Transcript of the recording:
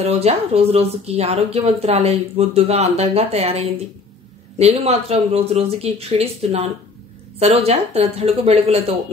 సరోజ రోజు రోజుకి ఆరోగ్యవంతురాలై బొద్దుగా అందంగా తయారైంది. నేను మాత్రం రోజు రోజుకి క్షీణిస్తున్నాను. సరోజ తన తళుకు బెళుకులతో